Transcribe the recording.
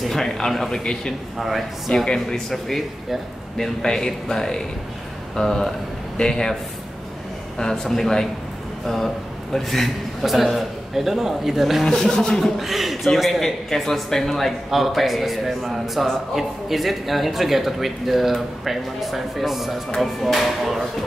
My own application. Alright. So you can reserve it. Then pay it by. They have something like what is it? What's that? I don't know either. So you can get cashless payment like GoPay, Oh, cashless yes. payment. So is it integrated with the payment service No. OVO or?